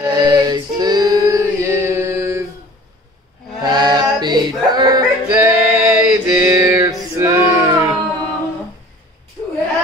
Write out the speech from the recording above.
To you. Happy birthday, dear Sue.